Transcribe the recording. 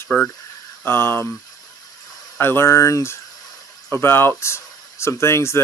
I learned about some things.